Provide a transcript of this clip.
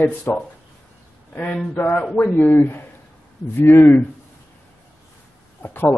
Headstock. And when you view a collet